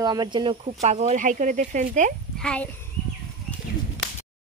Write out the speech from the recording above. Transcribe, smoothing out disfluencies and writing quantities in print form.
আমার জন্য খুব পাগল। হাই করে দে ফ্রেন্ডদের। হাই।